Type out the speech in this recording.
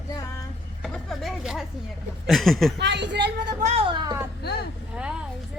જા પુષ્પા બેહી જા હસી એક. હા, ઇઝરાયલમાં તો બહુ. હા.